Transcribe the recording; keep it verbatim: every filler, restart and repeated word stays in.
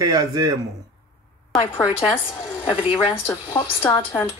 Yazemu. By protests over the arrest of pop star turned.